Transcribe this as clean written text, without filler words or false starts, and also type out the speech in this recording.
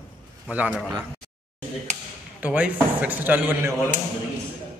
मज़ा आने वाला। तो भाई फिर से चालू करने वाला हूँ।